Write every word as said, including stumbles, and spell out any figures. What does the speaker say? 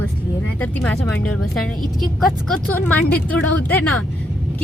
बसली आहे, नाहीतर ती माझ्या मांडीवर बसली आणि इतकी कचकचून मांडीत तुडवते ना.